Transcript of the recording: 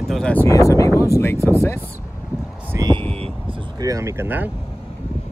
Entonces así es, amigos, Lake Success. Si se suscriben a mi canal.